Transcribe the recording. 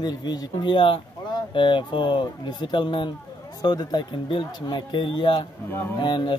The refugee here for resettlement so that I can build my career and.